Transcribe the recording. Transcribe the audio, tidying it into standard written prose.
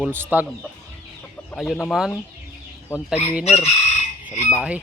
Bull stag. Ayun naman, one time winner. Salbahe.